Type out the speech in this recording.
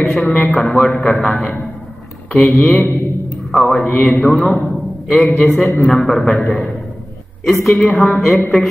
Fraction में convert करना है कि ये और ये दोनों एक जैसे नंबर बन जाए। इसके लिए हम एक फ्रैक्शन।